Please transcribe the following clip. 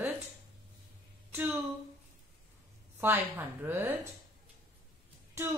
2, 500, 2.